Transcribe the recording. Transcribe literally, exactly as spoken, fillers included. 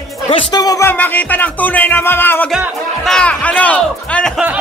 Gusto mo ba makita ng tunay na mamamaga? Ta, ano? Ano?